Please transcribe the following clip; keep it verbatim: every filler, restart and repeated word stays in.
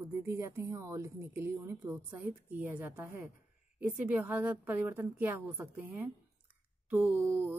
दे दी जाती हैं और लिखने के लिए उन्हें प्रोत्साहित किया जाता है। इससे व्यवहारगत परिवर्तन क्या हो सकते हैं? तो।